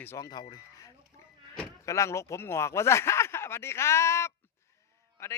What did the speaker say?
สองเฒ่านี่ กำลังหลกผมหงอกว่าซะ สวัสดีครับ สวัสดี